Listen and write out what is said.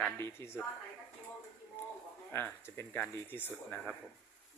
การดีที่สุด ตอนไหนก็กี่โมงถึงกี่โมงบอกไหม จะเป็นการดีที่สุดนะครับผม